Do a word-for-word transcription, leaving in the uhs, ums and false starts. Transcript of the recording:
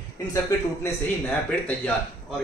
इन सबके टूटने से ही नया पेड़ तैयार। और।